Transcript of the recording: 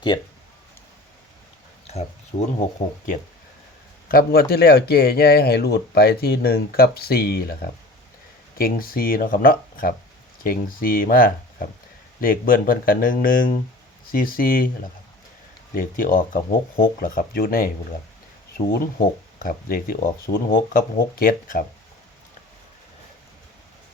7ครับ0667ครับงวดที่แล้วเจใหญ่ให้รูดไปที่1กับ4ล่ะครับ เก่ง4เนาะครับเนาะครับเก่ง4มาครับเลขเบิ้ลเพิ่นกัน11 44ล่ะครับ เลขที่ออกกับ66ล่ะครับอยู่ในพุ่นครับ06ครับเลขที่ออก06กับ67ครับ